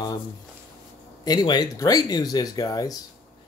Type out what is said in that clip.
Anyway, the great news is, guys,